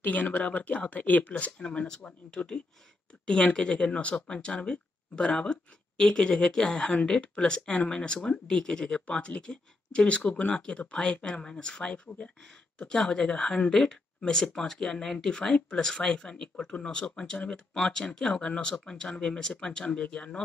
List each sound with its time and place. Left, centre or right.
0.0 s speech: left
1.6 s speech: left
6.8 s speech: left; by 15.3 s centre
15.3 s speech: left